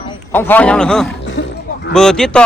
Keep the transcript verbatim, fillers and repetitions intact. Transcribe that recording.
ของพ่อยังเหรอเบอร์ติดต่อ